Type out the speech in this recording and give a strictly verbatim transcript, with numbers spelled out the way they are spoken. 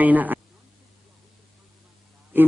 Im